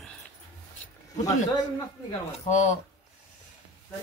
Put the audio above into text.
Soybean मस्त निघाला. हो.